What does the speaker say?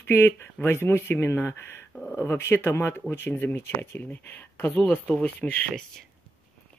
Успеет, возьму семена. Вообще томат очень замечательный. Казула 186.